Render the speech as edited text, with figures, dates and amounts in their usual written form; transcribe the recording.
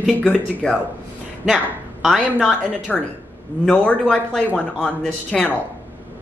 Be good to go. Now, I am not an attorney, nor do I play one on this channel.